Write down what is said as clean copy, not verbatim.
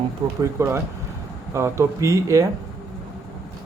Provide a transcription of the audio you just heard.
প্রয়োগ করা হয়। তো PA।